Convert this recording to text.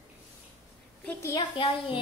佩奇要表演。